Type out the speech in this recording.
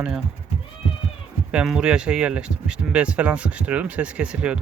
Ben buraya şey yerleştirmiştim. Bez falan sıkıştırıyordum. Ses kesiliyordu.